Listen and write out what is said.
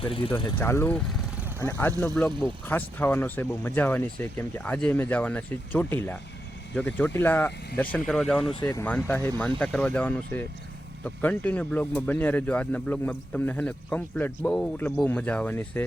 કરી દીધો છે ચાલુ. અને આજનો બ્લોગ બહુ ખાસ થવાનો છે, બહુ મજા આવવાની છે, કેમ કે આજે અમે જવાના છે ચોટીલા. જો કે ચોટીલા દર્શન કરવા જવાનું છે, એક માનતા છે, માનતા કરવા જવાનું છે. તો કન્ટિન્યુ બ્લોગમાં બન્યા રહેજો. આજના બ્લોગમાં તમને હે ને કમ્પ્લીટ બહુ એટલે બહુ મજા આવવાની છે.